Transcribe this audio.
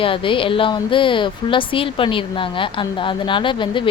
எல்லாம் வந்து ஃபுல்லாக சீல் பண்ணியிருந்தாங்க. அதனால் வந்து.